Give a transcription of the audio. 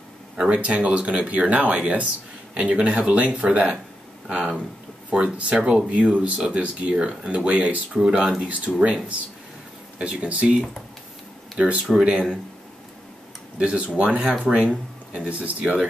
A rectangle is going to appear now, I guess, and you're going to have a link for that, for several views of this gear and the way I screwed on these two rings. As you can see, they're screwed in. This is one half ring and this is the other.